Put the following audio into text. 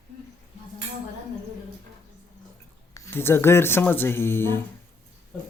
माझा मोबाईल अंधार व्हिडिओ. तिचा गैरसमज आहे.